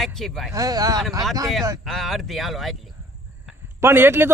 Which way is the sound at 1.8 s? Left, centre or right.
Centre.